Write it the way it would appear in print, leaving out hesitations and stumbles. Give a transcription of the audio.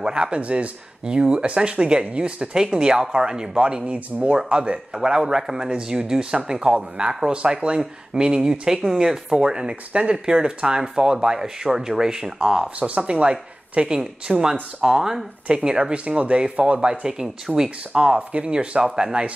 What happens is you essentially get used to taking the ALCAR and your body needs more of it. What I would recommend is you do something called macrocycling, meaning you taking it for an extended period of time followed by a short duration off. So something like taking 2 months on, taking it every single day, followed by taking 2 weeks off, giving yourself that nice